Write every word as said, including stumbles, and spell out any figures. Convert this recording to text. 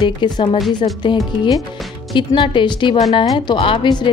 देख के समझ ही सकते हैं कि ये कितना टेस्टी बना है। तो आप इस।